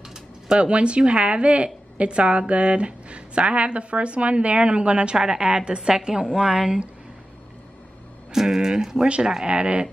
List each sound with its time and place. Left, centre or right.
0.6 s a woman's voice: right
8.3 s a woman's voice: centre; by 9.8 s right